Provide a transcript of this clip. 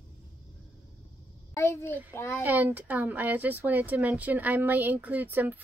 And I just wanted to mention I might include some